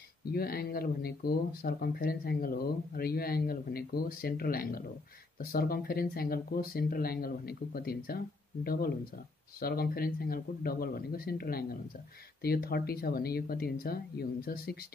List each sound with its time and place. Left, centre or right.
0.3 s speech: left